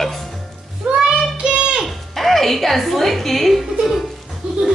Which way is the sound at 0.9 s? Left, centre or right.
Right.